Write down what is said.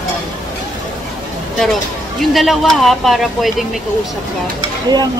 Charot. Yung dalawa ha, para pwedeng may kausap ka. Kaya nga.